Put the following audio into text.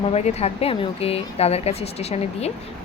আমার বাড়িতে থাকবে, আমি ওকে দাদার কাছে স্টেশনে দিয়ে।